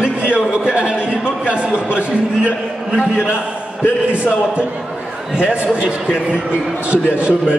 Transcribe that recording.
Ninkiiya wuxuu ka ahaaday dhulkaas iyo waxbarasho Hindiya. Wiilkii yaraa reerkiisaa watay. Hees waxay keentay Soomaali.